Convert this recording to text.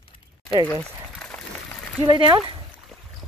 There he goes. Did you lay down?